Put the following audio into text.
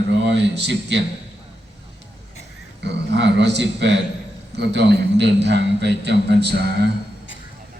517 518 ก็ต้องเดินทางไปจำพรรษา